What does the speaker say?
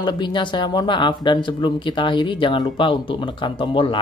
Lebihnya saya mohon maaf, dan sebelum kita akhiri jangan lupa untuk menekan tombol